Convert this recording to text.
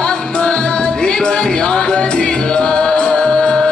Muhammad ibn Abdillah.